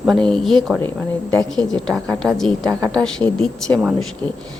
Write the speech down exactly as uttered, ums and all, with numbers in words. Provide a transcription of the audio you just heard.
মানে ইয়ে করে, মানে দেখে যে টাকাটা, যেই টাকাটা সে দিচ্ছে মানুষকে।